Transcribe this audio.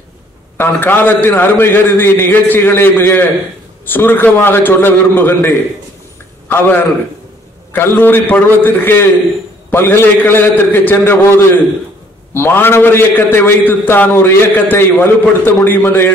நான் காலத்தின் அருமை கருதி நிகழ்ச்சிகளை மிக சுருக்கமாக சொல்ல விரும்புகின்றேன். அவர் கல்லூரி பருவத்திற்கு பல்கலைக்கழகத்திற்கு சென்றபோது மாணவர் இயக்கத்தை வைத்துத்தான் ஒரு இயக்கத்தை வலுப்படுத்த முடியும் என்ற